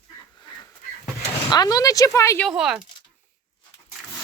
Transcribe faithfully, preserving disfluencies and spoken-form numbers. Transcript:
А ну не чіпай його!